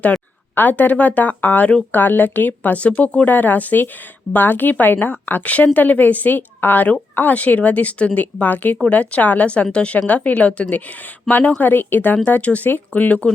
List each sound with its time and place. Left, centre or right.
0.5 s a woman's voice: left